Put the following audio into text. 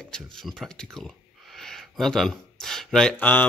And practical. Well done. Right.